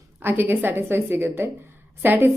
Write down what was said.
ಆಕೆಗೆ ಸ್ಯಾಟಿಸ್ಫೈ ಸಿಗುತ್ತೆ.